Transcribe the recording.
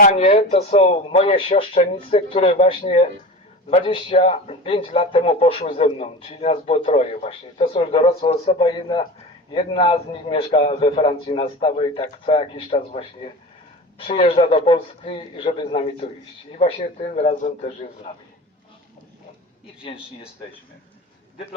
Panie to są moje siostrzenice, które właśnie 25 lat temu poszły ze mną, czyli nas było troje właśnie. To są już dorosłe osoba, jedna z nich mieszka we Francji na stałe i tak co jakiś czas właśnie przyjeżdża do Polski, żeby z nami tu iść. I właśnie tym razem też jest z nami. I wdzięczni jesteśmy.